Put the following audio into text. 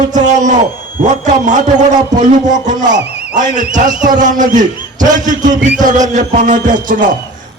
సంవత్సరాల్లో ఒక్క మాట కూడా పళ్ళు పోకుండా ఆయన చేస్తారన్నది చేసి చూపించాడు అని చెప్పి మనం చేస్తున్నా.